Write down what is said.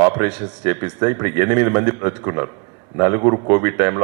Operations చేపిస్తే ఇప్పుడు 8 మంది బ్రతుకున్నారు. నలుగురు కోవిడ్ టైంలో.